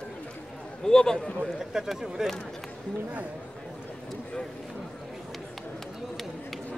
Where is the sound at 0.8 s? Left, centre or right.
Centre.